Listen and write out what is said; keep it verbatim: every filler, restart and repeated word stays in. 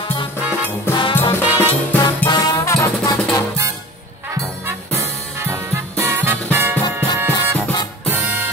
(no speech)